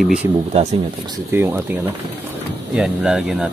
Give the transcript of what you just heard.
PVC bubutasin nyo. Tapos ito yung ating ano, yan, lalagyan natin.